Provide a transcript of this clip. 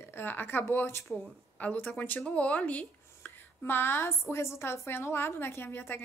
Acabou, tipo, a luta continuou ali, mas o resultado foi anulado, né? Quem havia até